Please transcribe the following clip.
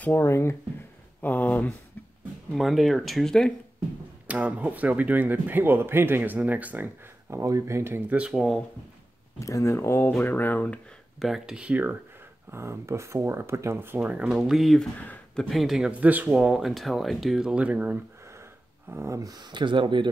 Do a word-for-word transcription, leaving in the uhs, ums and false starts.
Flooring um, Monday or Tuesday. Um, hopefully I'll be doing the paint. Well, the painting is the next thing. Um, I'll be painting this wall and then all the way around back to here um, before I put down the flooring. I'm gonna leave the painting of this wall until I do the living room, um, 'cause that'll be a different.